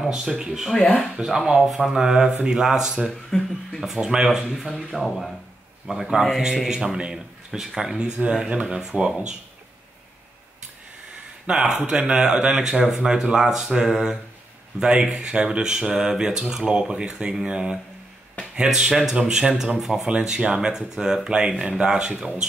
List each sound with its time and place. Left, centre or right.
0.0 s speech: centre
0.7 s speech: centre
1.1 s speech: centre
3.3 s speech: centre
3.8 s speech: centre
4.6 s speech: centre
8.0 s speech: centre
11.4 s speech: centre